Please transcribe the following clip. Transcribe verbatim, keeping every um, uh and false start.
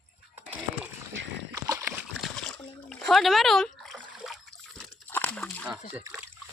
Hot মারুম। হ্যাঁ।